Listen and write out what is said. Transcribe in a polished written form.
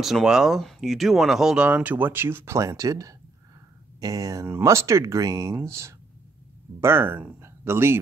Once in a while, you do want to hold on to what you've planted, and mustard greens burn. The leaves.